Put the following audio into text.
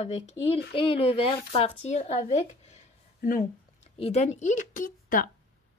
Avec il et le verbe partir avec nous. إذن il quitta.